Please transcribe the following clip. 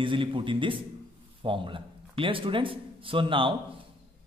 Easily put in this formula. Clear, students? So now